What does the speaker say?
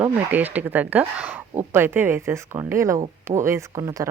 మీ టేస్ట్కి తగ్గ ఉప్పు అయితే వేసేసుకోండి. ఇలా ఉప్పు వేసుకున్న తర్వాత.